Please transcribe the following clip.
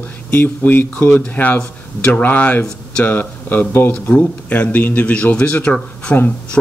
if we could have derived both group and the individual visitor from